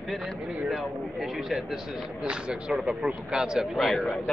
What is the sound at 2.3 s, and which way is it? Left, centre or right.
A man's voice, centre.